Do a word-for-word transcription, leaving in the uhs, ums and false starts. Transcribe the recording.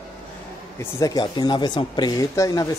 Esses aqui, ó, tem na versão preta e na versão